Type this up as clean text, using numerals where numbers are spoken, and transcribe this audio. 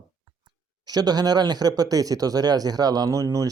Щодо генеральних репетицій, то Зоря зіграла 0-0.